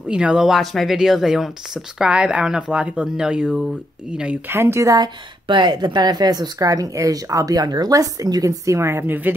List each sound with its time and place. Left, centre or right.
0.1 s speech: centre
4.5 s speech: right
4.9 s a woman's voice: right
9.0 s speech: right